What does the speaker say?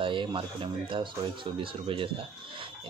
है, मार्केट में मिलता है 100-120 रुपये जैसा।